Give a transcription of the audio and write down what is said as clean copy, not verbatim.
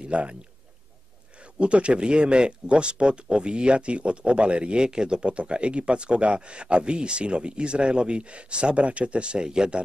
Nanj. U to će vrijeme Gospod ovijati od obale rijeke do potoka Egipatskoga, a vi, sinovi Izraelovi, sabrat ćete se jedan.